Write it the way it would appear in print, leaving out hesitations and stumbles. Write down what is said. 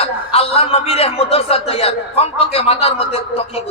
আল্লাহ নবীর এক মাদ্রাসা যাইয়া কমপক্ষে মাথার মধ্যে টকি।